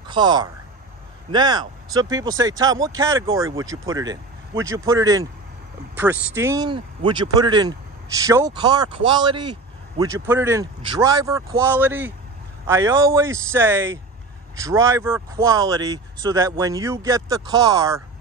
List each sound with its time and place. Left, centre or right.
0.1 s speech: centre